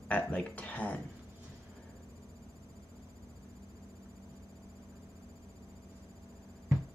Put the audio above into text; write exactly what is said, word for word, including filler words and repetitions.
At like ten.